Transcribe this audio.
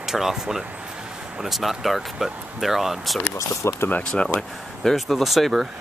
Turn off when it's not dark, but they're on, so he must have flipped them accidentally. There's the LeSabre.